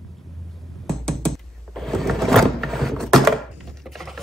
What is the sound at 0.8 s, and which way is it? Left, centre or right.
Computer keyboard, centre.